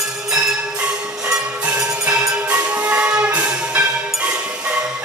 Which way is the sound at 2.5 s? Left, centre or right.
Right.